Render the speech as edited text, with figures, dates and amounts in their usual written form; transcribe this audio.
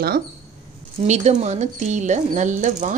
மிதமான தீயில நல்ல.